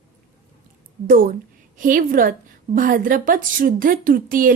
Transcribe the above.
2. हे व्रत भाद्रपद शुद्ध तृतीयेला.